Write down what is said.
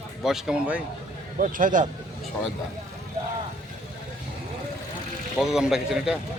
বয়স কেমন ভাই? বয়স 6 দাঁত। 6 দাঁত। কত দাম রেখেছেন এটা?